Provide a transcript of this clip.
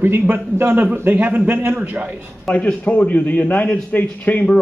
But none of it, they haven't been energized. I just told you the United States Chamber